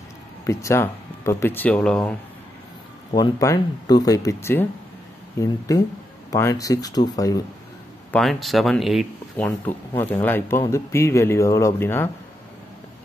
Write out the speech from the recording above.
பிச்சா? இப்போ பிச்சு எவ்வளோ? 1.25 pitch into 0.625, 0.7812. ஓகேங்களா? இப்போ வந்து பி வேல்யூ எவ்வளோ அப்படின்னா